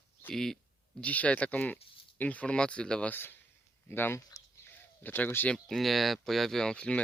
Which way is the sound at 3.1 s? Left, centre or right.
Left.